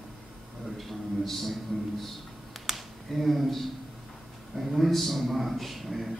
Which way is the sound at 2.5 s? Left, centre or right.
Centre.